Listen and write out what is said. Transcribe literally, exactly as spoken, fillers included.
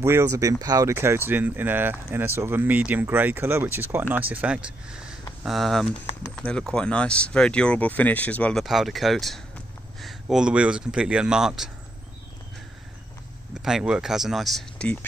Wheels have been powder coated in, in a in a sort of a medium grey colour, which is quite a nice effect. Um, they look quite nice. Very durable finish as well, the powder coat. All the wheels are completely unmarked. The paintwork has a nice deep